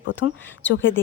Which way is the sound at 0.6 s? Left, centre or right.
Centre.